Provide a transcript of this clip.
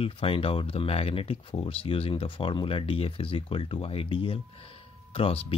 Find out the magnetic force using the formula dF is equal to IDL cross B.